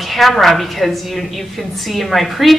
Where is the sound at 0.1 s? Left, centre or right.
Centre.